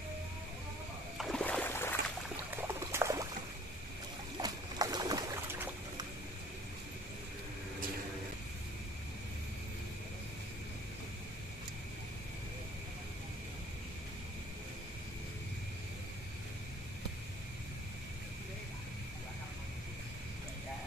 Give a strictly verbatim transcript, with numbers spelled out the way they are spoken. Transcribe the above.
(no speech)